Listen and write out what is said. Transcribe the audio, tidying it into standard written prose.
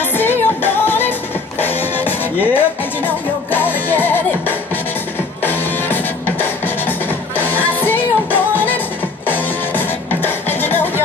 See you want it. Yep. And you know you're gonna get it. I see you want it. And you know you're